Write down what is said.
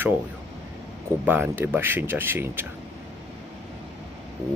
Shoyo kubantu bashintsha shintsha.